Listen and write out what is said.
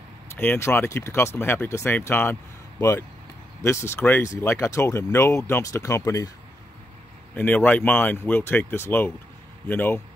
And trying to keep the customer happy at the same time. But this is crazy. Like I told him, no dumpster company in their right mind will take this load, you know.